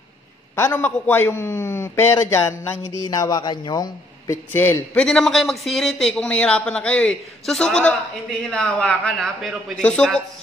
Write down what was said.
Paano makukuha yung pera dyan nang hindi hinawakan yung pitsil? Pwede naman kayo magsirit eh kung nahihirapan na kayo eh. Susuko na. Hindi hinahawakan ha, pero pwede Susuko.